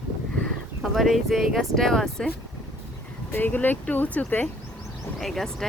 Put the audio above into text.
আবার এই যে এই গাছটাও আছে, তো এইগুলো একটু উঁচুতে এই গাছটা।